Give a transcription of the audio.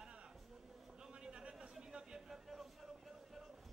Nada. Dos manitas rectas y misma pierna. Míralo, míralo, míralo, míralo.